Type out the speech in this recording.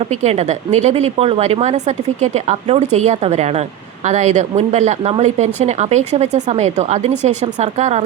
സമർപ്പിക്കേണ്ടത് നിലവിൽ ഇപ്പോൾ വരുമാന സർട്ടിഫിക്കറ്റ് അപ്ലോഡ് ചെയ്യാത്തവരാണ്. അതായത് മുൻപെല്ലാം നമ്മൾ ഈ പെൻഷന് അപേക്ഷ വെച്ച സമയത്തോ അതിനുശേഷം സർക്കാർ.